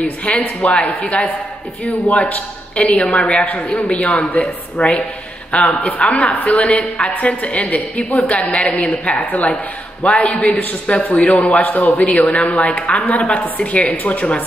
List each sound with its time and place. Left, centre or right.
0.0 s a woman's voice: left
2.0 s a man's voice: left
3.1 s a woman's voice: centre
3.9 s a woman's voice: left
10.0 s a woman's voice: left
10.5 s a man's voice: left
10.9 s a woman's voice: left